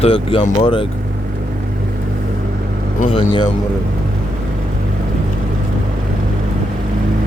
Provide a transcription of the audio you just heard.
To jak Amorek. Może nie Amorek.